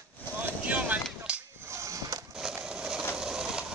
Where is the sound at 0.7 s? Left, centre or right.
Centre.